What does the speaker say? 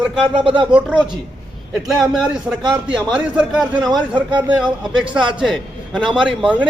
સરકારના બધા વોટરો છીએ, એટલે અમારી સરકારથી, અમારી સરકાર છે ને અમારી સરકારને અપેક્ષા છે અને અમારી માંગણી.